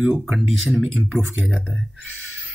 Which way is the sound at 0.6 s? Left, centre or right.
Centre.